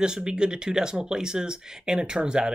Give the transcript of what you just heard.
This would be good to two decimal places, and it turns out